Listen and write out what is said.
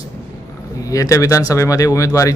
येत्या विधानसभेमध्ये उमेदवारी.